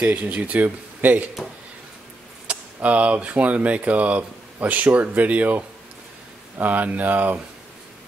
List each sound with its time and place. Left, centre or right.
0.0 s speech: right
2.5 s speech: right
6.6 s speech: right